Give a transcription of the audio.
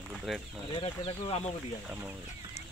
Rate. Rate వచ్చేందుకు అమ్మబుద్ధి కాదు. అమ్మ.